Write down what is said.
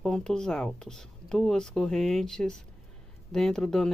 Pontos altos, duas correntes dentro do